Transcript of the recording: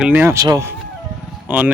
নিয়ে আসো। অনেক।